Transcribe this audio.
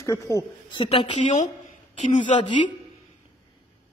Que pro. C'est un client qui nous a dit.